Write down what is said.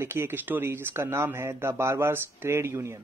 लिखी एक स्टोरी जिसका नाम है the barbers trade union.